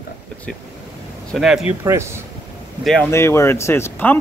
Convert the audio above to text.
That's it. So now if you press down there where it says pump,